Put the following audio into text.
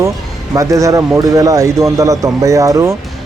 మధ్య ధర 3596.